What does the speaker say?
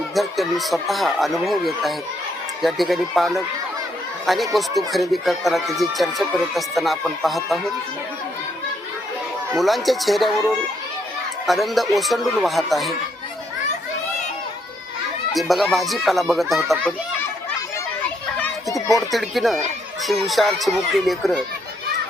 विद्यार्थ्यांनी स्वतः अनुभव घेत आहेत. या ठिकाणी पालक अनेक वस्तू खरेदी करताना त्याची चर्चा करत असताना आपण पाहत आहोत. मुलांच्या चेहऱ्यावरून आनंद ओसंडून वाहत आहे. हे बघा, भाजीपाला बघत आहोत आपण. किती पोटतिडकीनं ही हुशार चिमुकली लेकरं.